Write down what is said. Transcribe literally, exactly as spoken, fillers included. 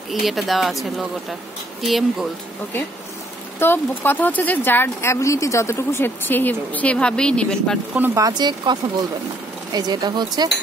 ইয়েটা দেওয়া আছে, লোগোটা টিএম গোল্ড। ওকে, তো কথা হচ্ছে যে যার অ্যাবিলিটি যতটুকু সে সেভাবেই নেবেন, বাট কোনো বাজে কথা বলবেন না। এই যে এটা হচ্ছে।